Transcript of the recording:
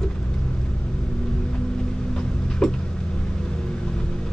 (no speech)